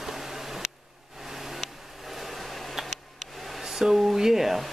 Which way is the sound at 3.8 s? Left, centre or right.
Centre.